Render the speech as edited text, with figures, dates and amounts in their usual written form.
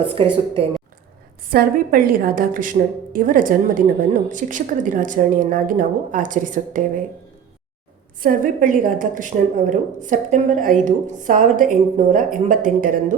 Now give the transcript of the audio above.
ನಮಸ್ಕರಿಸುತ್ತೇನೆ. ಸರ್ವೇಪಳ್ಳಿ ರಾಧಾಕೃಷ್ಣನ್ ಇವರ ಜನ್ಮದಿನವನ್ನು ಶಿಕ್ಷಕರ ದಿನಾಚರಣೆಯನ್ನಾಗಿ ನಾವು ಆಚರಿಸುತ್ತೇವೆ. ಸರ್ವೇಪಳ್ಳಿ ರಾಧಾಕೃಷ್ಣನ್ ಅವರು ಸೆಪ್ಟೆಂಬರ್ 5, 1888ರಂದು.